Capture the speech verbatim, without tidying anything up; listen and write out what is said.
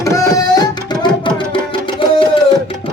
তোমায়।